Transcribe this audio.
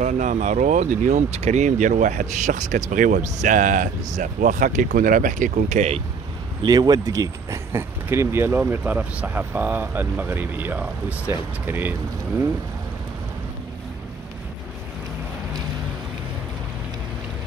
رانا معروض اليوم تكريم ديال واحد الشخص كتبغيوه بزاف بزاف، واخا كيكون رابح كيكون كاعي، اللي هو الدقيق. التكريم ديالو من طرف الصحافة المغربية ويستاهل التكريم.